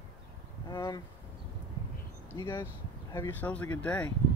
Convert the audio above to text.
You guys have yourselves a good day.